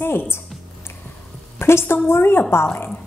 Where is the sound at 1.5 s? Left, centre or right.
Left.